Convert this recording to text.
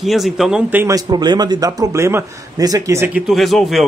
Então não tem mais problema de dar problema nesse aqui. Esse aqui tu resolveu.